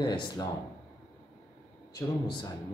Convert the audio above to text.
اسلام؟ چرا مسلمون؟